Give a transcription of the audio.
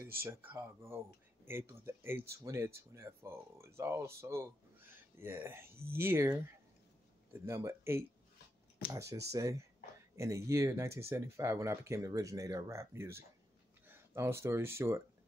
Chicago, April the 8th, 2024. It's also, yeah, year, the number 8, I should say, in the year 1975 when I became the originator of rap music. Long story short,